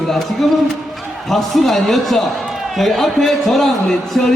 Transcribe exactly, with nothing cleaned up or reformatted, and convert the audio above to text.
지금은 박수가 아니었죠. 저희 앞에 저랑 우리 치어리.